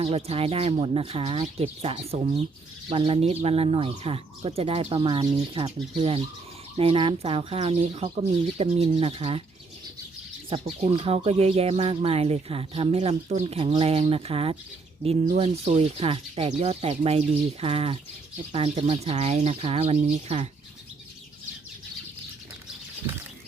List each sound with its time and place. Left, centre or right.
0.0 s speech: right
10.5 s speech: right